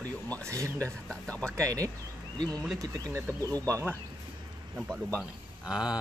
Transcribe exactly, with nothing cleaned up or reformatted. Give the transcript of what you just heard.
Periuk mak saya yang dah tak, tak pakai ni. Jadi mula-mula kita kena tebuk lubang lah. Nampak lubang ni? Ah.